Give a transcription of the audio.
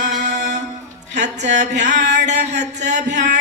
ಹಚ್ಚ ಬ್ಯಾಡ ಹಚ್ಚ ಬ್ಯಾಡ.